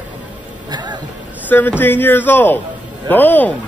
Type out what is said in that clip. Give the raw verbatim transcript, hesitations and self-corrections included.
seventeen years old. Boom.